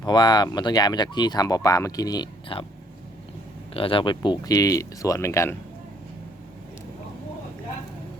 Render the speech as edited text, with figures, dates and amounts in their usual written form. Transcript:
เพราะว่ามันต้องย้ายมาจากที่ทำบ่อปลาเมื่อกี้นี้ครับ ก็จะไปปลูกที่สวนเหมือนกัน